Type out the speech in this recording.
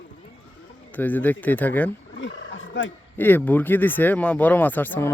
তো এই যে দেখতেই থাকেন, এ বুরকি দিছে মা, বড় মাছ আসছে মনে।